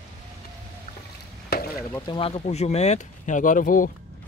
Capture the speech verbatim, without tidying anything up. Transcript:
Galera, botei uma água pro jumento e agora eu vou.